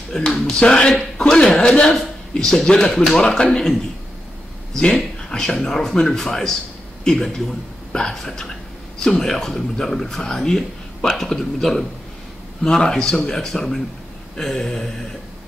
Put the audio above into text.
المساعد كل هدف يسجل لك بالورقة اللي عندي، زين، عشان نعرف من الفائز. يبدلون بعد فترة، ثم يأخذ المدرب الفعالية. وأعتقد المدرب ما راح يسوي أكثر من.